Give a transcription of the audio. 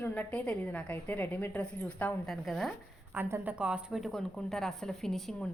ఉన్నట్టే తెలియదు నాకైతే. రెడీమేడ్ డ్రెస్సులు చూస్తూ ఉంటాను కదా, అంతంత కాస్ట్ పెట్టి కొనుక్కుంటారు, అసలు ఫినిషింగ్.